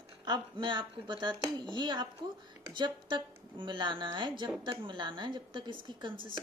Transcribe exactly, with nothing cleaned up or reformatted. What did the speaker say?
अब मैं आपको बताती हूँ, ये आपको जब तक मिलाना है, जब तक मिलाना है, जब तक इसकी कंसिस्टेंसी।